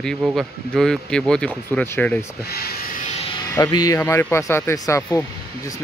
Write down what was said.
करीब होगा, जो कि बहुत ही खूबसूरत शेड है इसका। अभी हमारे पास आते हैं साफो, जिसमें।